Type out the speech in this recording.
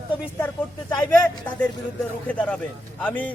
বিস্তার করতে চাইবে তাদের বিরুদ্ধে রুখে দাঁড়াবে। আমি।